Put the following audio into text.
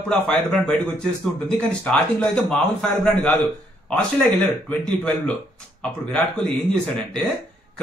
ఆ fire brand బయటకు వచ్చేస్తూ ఉంటుంది. కానీ స్టార్టింగ్ లో అయితే మామూలు ఫైర్ బ్రాండ్ కాదు. ఆస్ట్రేలియాకి వెళ్ళారు 2012లో. అప్పుడు విరాట్ కోహ్లీ ఏం చేశాడంటే,